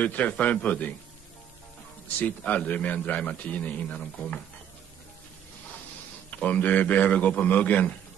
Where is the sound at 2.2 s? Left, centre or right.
Centre.